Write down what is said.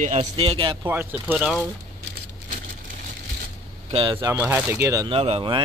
I still got parts to put on, because I'm gonna have to get another line.